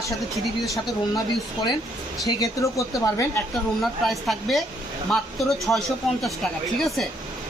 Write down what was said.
সাথে থ্রি পিসের সাথে রন্না ইউজ করেন, সেই ক্ষেত্রেও করতে পারবেন। একটা রন্নার প্রাইস থাকবে মাত্র 650 টাকা, ঠিক আছে?